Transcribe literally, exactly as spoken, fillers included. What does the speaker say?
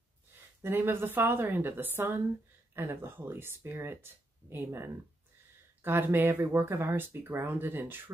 In the name of the Father, and of the Son, and of the Holy Spirit. Amen. God, may every work of ours be grounded in truth.